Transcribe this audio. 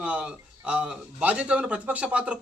బాధ్యతమైన ప్రతిపక్ష పాత్ర.